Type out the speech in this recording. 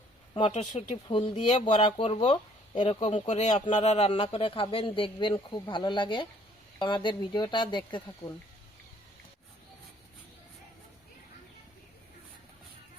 মটরশুঁটি ফুল দিয়ে বড়া করব। এরকম করে আপনারা রান্না করে খাবেন, দেখবেন খুব ভালো লাগে। আমাদের ভিডিওটা দেখতে থাকুন।